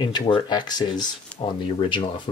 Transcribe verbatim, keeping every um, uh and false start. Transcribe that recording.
into where x is on the original f of